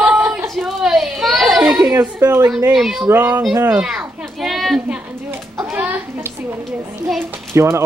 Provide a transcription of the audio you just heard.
Oh, joy. Speaking of spelling names wrong, huh? Can't undo it. Okay. You can just see what it is. Okay. Do you want to